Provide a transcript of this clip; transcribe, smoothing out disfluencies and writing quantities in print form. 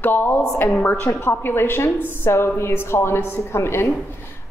Gauls and merchant populations, so these colonists who come in.